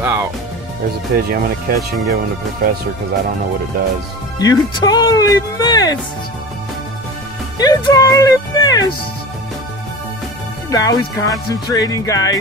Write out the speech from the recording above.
Out. There's a Pidgey. I'm going to catch and give him to Professor because I don't know what it does. You totally missed! You totally missed! Now he's concentrating, guys.